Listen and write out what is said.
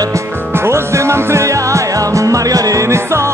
Uzimam tri jaja, margarin i so.